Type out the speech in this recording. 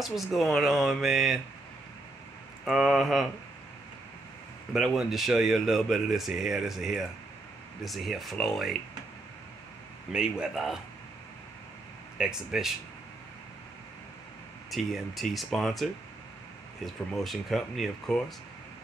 That's what's going on, man. Uh-huh. But I wanted to show you a little bit of this here, this here, this here Floyd Mayweather exhibition. TMT sponsored, his promotion company, of course.